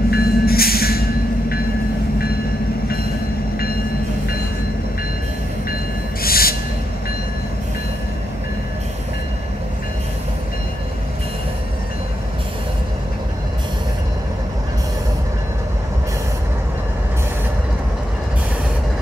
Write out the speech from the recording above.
(no speech)